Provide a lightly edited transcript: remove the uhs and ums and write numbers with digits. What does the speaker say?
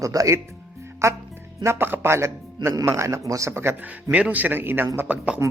Mababait at napakapalad ng mga anak mo sapagkat meron silang inang mapagpakumbaba.